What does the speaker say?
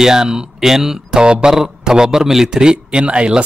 In tababar military in ay la.